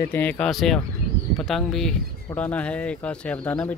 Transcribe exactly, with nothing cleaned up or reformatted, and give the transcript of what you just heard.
लेते हैं। एक हाथ से पतंग भी उड़ाना है, एक हाथ से अब दाना भी।